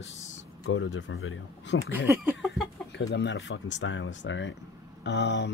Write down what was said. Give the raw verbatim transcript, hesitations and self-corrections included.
Go to a different video. Okay. Because I'm not a fucking stylist, alright? Um.